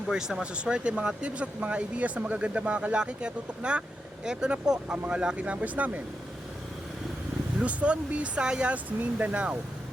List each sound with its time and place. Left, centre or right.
0.1 s speech: centre
0.5 s speech: right
7.6 s speech: right
8.7 s speech: right